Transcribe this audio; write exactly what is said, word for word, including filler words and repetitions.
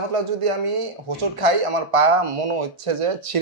মতলব যদি আমি হোঁচট খাই, আমার পা মনে হচ্ছে যে।